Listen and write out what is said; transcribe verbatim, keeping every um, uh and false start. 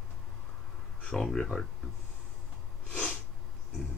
Schauen wir halt. Ne?